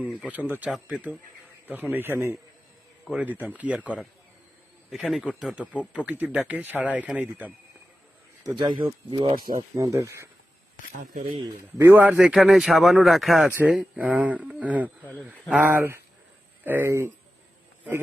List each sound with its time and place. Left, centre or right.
0.3 s a man's voice: right; by 5.5 s centre
6.0 s speech: centre
8.5 s speech: right
9.6 s speech: right
11.8 s speech: right
12.0 s speech: centre
13.5 s speech: right